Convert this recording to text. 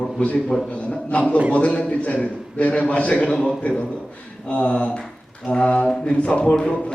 ಖುಷಿ ಪಟ್ಕೊಳ್ಳೋಣ. ನಮ್ಮದು ಮೊದಲನೇ ಪಿಕ್ಚರ್ ಇದು, ಬೇರೆ ಭಾಷೆಗಳಲ್ಲಿ ಹೋಗ್ತಿರೋದು. ನಿಮ್ಮ ಸಪೋರ್ಟು.